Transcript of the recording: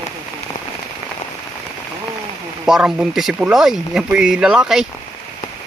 Parang buntis si Pulay. Yan po yung lalaki.